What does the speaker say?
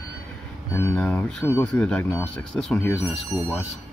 And we're just going to go through the diagnostics. This one here is in a school bus.